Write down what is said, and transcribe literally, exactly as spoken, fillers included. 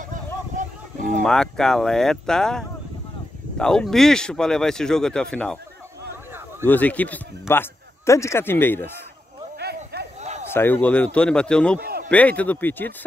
Macaleta. Tá o bicho para levar esse jogo até o final. Duas equipes bastante catimbeiras. Saiu o goleiro Tony, bateu no peito do Pitito.